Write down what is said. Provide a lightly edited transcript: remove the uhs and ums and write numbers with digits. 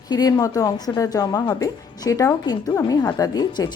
ক্ষীরের মতো অংশটা জমা হবে সেটাও কিন্তু আমি হাতা দিয়ে চেঁচে।